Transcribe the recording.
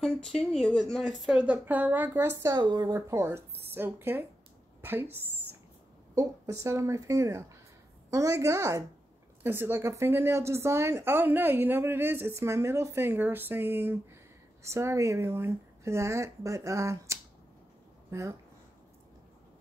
Continue with my further progresso reports, okay? Peace. Oh, what's that on my fingernail? Oh my God. Is it like a fingernail design? Oh no, you know what it is? It's my middle finger saying, sorry everyone for that, but, well.